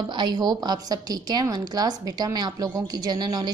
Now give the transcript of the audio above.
I hope आप सब ठीक हैं। वन क्लास बेटा, मैं आप लोगों की जनरल नॉलेज।